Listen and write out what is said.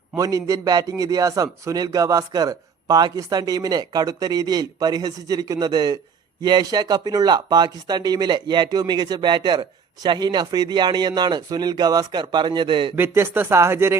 മുൻ Indian batting ഇതിഹാസം സുനിൽ ഗവാസ്കർ പാകിസ്ഥാൻ ടീമിനെ കടുത്ത രീതിയിൽ പരിഹസിച്ചിരിക്കുന്നത്. ഏഷ്യ കപ്പിനുള്ള പാകിസ്ഥാൻ ടീമിലെ ഏറ്റവും മികച്ച ബാറ്റർ ഷഹീൻ അഫ്രീദിയാണ് എന്നാണ് സുനിൽ ഗവാസ്കർ പറഞ്ഞത്. വ്യത്യസ്ത സാഹചര്യങ്ങളിൽ.